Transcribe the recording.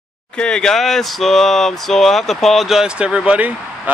Okay guys, so I have to apologize to everybody.